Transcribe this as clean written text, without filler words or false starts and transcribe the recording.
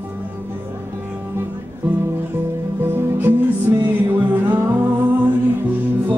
Kiss me when I